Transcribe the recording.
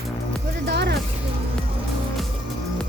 Böyle daha rahat.